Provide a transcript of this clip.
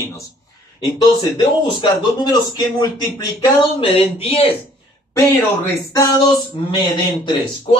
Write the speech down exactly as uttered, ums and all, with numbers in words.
Entonces, debo buscar dos números que multiplicados me den diez, pero restados me den tres.